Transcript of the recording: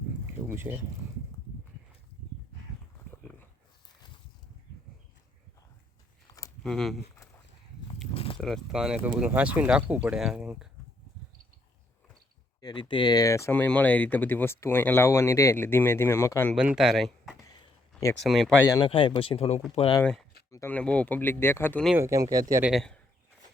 એવું છે. સરસ. તો આને તો બધું હાંસવીને રાખવું પડે આ કંઈક. એ રીતે સમય મળે એ રીતે બધી વસ્તુ અહીંયા લાવવાની રહે, એટલે ધીમે ધીમે મકાન બનતા રહે. એક સમય પાયા નખાય, પછી થોડુંક ઉપર આવે. તમને બહુ પબ્લિક દેખાતું નહીં હોય, કેમ કે અત્યારે.